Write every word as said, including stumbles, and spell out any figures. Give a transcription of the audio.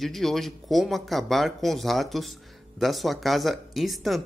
De hoje, como acabar com os ratos da sua casa instantaneamente.